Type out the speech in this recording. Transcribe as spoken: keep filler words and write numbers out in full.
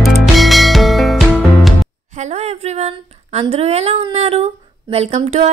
Hello everyone, అందరూ ఎలా ఉన్నారు? Welcome to.